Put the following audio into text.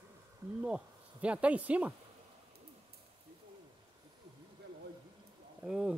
Nossa, vem até em cima? Oh,